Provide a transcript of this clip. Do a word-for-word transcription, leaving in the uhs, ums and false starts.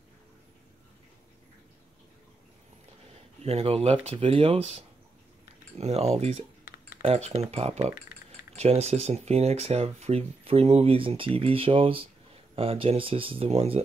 You're gonna go left to videos, and then all these apps are gonna pop up. Genesis and Phoenix have free free movies and T V shows. Uh, Genesis is the ones that